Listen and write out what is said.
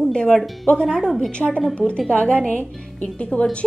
ఉండేవాడు. ఒకనాడు భిక్షాటన పూర్తి కాగానే ఇంటికి వచ్చి